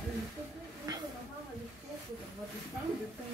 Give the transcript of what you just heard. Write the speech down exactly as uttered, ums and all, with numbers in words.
Ногами відштовхувати.